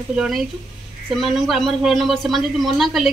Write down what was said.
ଜଣେଇଛୁ ସେମାନଙ୍କୁ ଆମର 16 ନମ୍ବର। ସେମାନେ ଯଦି ମନା କଲେ।